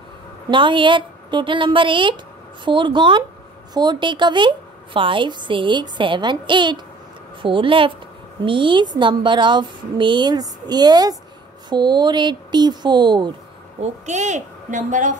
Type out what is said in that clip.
Now here total number 8, 4 gone, 4 take away, 5, 6, 7, 8, 4 left. Means number of males is 484. Okay, number of